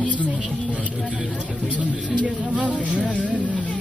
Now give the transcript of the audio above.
Comme ça, mais.